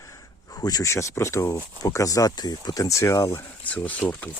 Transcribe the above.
Хочу зараз просто показати потенціал цього сорту.